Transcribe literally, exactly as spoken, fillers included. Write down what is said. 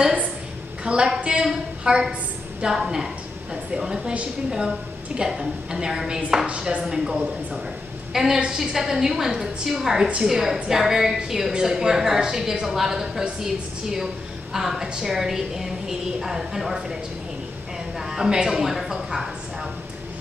Collective hearts dot net. That's the only place you can go to get them, and they're amazing. She does them in gold and silver. And there's she's got the new ones with two hearts With two too. They're hearts, yeah. very cute. Really Support her. beautiful. She gives a lot of the proceeds to um, a charity in Haiti, uh, an orphanage in Haiti, and uh, it's a Amazing. wonderful cause. So.